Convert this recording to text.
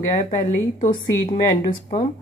गया है पहले ही, तो सीड में एंडोस्पर्म।